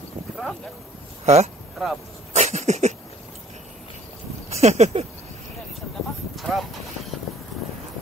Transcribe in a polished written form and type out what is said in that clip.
Crab. Ha? Crab. Crab.